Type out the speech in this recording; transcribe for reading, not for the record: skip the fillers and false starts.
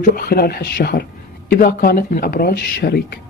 خلال هالشهر إذا كانت من أبراج الشريك.